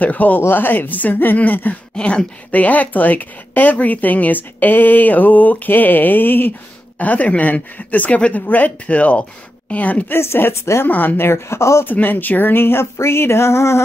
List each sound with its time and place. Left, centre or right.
0.0 s speech: left
0.4 s speech: left
2.0 s speech: centre
2.5 s speech: left
7.0 s speech: left
10.1 s speech: left
10.9 s speech: left
11.8 s speech: left
12.9 s speech: left